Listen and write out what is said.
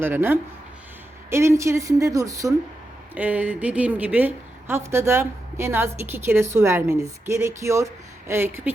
Evin içerisinde dursun. Dediğim gibi haftada en az 2 kere su vermeniz gerekiyor. Küpe.